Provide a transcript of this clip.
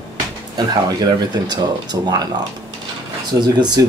And how I get everything to line up. So as you can see,